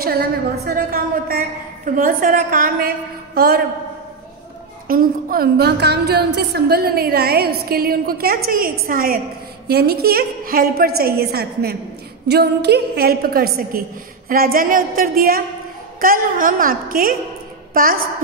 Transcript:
गौशाला में बहुत सारा काम होता है, तो बहुत सारा काम है और वह काम जो है उनसे संभल नहीं रहा है, उसके लिए उनको क्या चाहिए? एक सहायक, यानी कि एक हेल्पर चाहिए साथ में, जो उनकी हेल्प कर सके। राजा ने उत्तर दिया, कल हम आपके पास।